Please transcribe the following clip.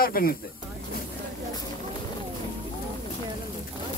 Ар бириңизди.